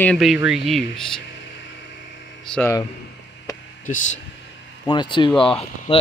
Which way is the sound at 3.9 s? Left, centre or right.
Left.